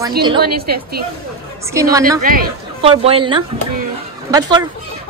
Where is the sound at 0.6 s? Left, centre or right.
Right.